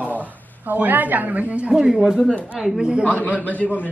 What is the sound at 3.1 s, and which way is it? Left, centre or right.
Speech, left.